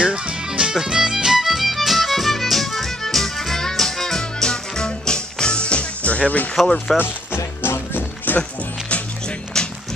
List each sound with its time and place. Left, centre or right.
0.0 s music: centre; by 6.5 s left
7.0 s music: left
8.4 s music: left
9.5 s music: centre